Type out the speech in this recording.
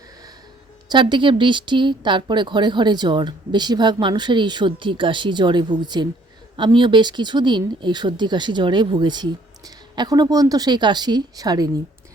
চারদিকে বৃষ্টি, তারপরে ঘরে ঘরে জ্বর। বেশিরভাগ মানুষেরই সর্দি কাশি জ্বরে ভুগছেন। আমিও বেশ কিছুদিন এই সর্দি কাশি জ্বরে ভুগেছি। এখনও পর্যন্ত সেই কাশি সারেনি।